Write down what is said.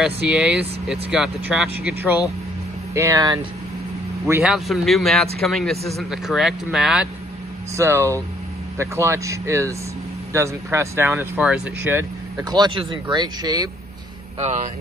RSEAs. It's got the traction control, and we have some new mats coming. This isn't the correct mat, so the clutch doesn't press down as far as it should. The clutch is in great shape.